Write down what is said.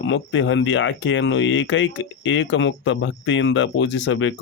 ಮುಕ್ತಿ ಹೊಂದಿ ಆಕೆಯನ್ನು ಏಕಮುಖ ಭಕ್ತಿಯಿಂದ ಪೂಜಿಸಬೇಕು.